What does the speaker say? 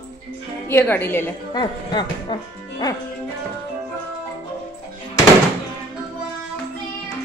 ये गाड़ी ले ले। हाँ हाँ हाँ हाँ।